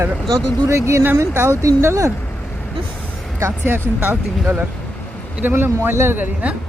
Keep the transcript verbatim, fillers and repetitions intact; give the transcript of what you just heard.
যত দূরে গিয়ে নামেন তাও তিন ডলার, কাছে আসেন তাও তিন ডলার। এটা বলে ময়লার গাড়ি না?